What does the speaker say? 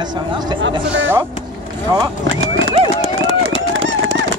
Som säger detta. Ja. Ja.